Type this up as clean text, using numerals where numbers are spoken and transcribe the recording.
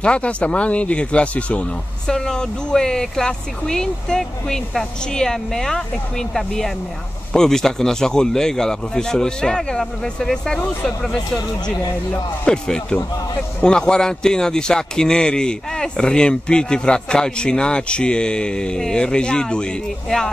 Tata, stamani di che classi sono? Sono due classi quinte, quinta CMA e quinta BMA. Poi ho visto anche una sua collega, la professoressa. La professoressa Russo e il professor Ruggirello. Perfetto. Una quarantina di sacchi neri sì, riempiti fra calcinacci e residui. E